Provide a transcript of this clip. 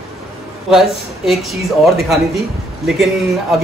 बस एक चीज़ और दिखानी थी, लेकिन अभी।